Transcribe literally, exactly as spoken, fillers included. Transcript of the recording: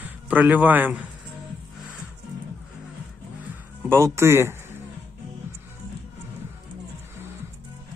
Проливаем болты.